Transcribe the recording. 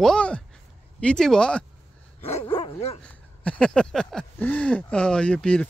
What? You do what? Oh, you're beautiful.